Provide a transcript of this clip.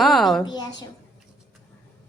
দিয়ে আসো।